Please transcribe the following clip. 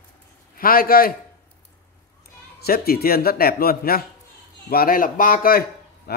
Hai cây xếp chỉ thiên rất đẹp luôn nhá. Và đây là ba cây.